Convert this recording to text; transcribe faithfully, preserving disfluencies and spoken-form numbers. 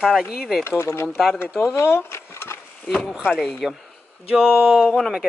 Allí de todo, montar de todo y un jaleillo. Yo, bueno, me quedé.